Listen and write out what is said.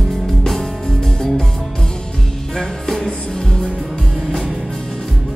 Black face on the window pane.